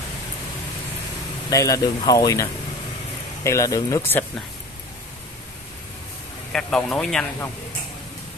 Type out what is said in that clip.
Đây là đường hồi nè, đây là đường nước xịt nè. Các đầu nối nhanh không?